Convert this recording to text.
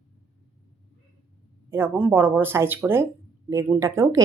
এরকম বড় বড় সাইজ করে বেগুনটাকেও কেটে।